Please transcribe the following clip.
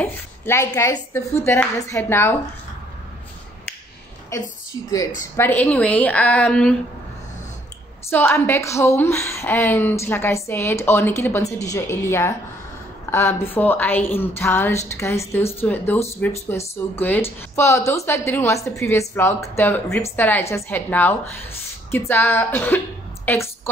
Like guys, the food that I just had now, it's too good. But anyway, so I'm back home, and like I said, oh, ne ke le bontsha dijo earlier, before I indulged, guys, those ribs were so good. For those that didn't watch the previous vlog, the ribs that I just had now, ke tsa ex.